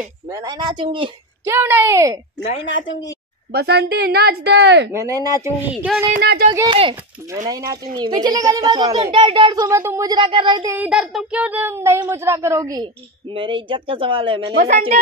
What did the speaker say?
मैं नहीं नाचूंगी। क्यों नहीं? नहीं नाचूंगी। बसंती नाच दे। मैं नहीं नाचूंगी। क्यों नहीं नाचोगे? मैं नहीं नाचूंगी। पिछले गली में तो तुम 150-150 में तुम मुजरा कर रही थी, इधर तुम क्यों नहीं मुजरा करोगी? मेरे इज्जत का सवाल है, मैं नहीं बसंती।